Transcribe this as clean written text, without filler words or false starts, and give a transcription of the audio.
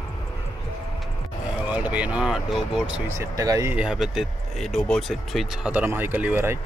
ඔයාලට පේනවා ඩෝ board switch set එකයි එහා පැත්තෙත් ඒ ඩෝ board set switch හතරම හයි කරලා ඉවරයි.